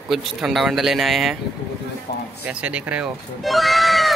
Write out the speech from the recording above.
कुछ ठंडा वंडा लेने आए हैं। कैसे दिख रहे हो?